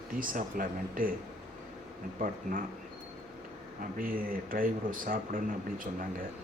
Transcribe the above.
Tea சாப்பிட்லாமேன்ட்டு நிப்பாட்டினா. அப்படியே driver சாப்பிடணும் அப்படின்னு சொன்னாங்க.